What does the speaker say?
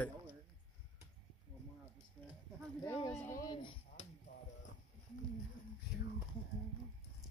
How's it going?